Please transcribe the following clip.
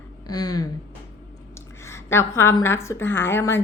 แต่ความรักสุดท้ายมัน